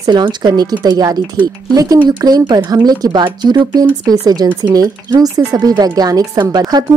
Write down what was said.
से लॉन्च करने की तैयारी थी, लेकिन यूक्रेन पर हमले के बाद European space agency ने रूस से सभी वैज्ञानिक संबंध खत्म।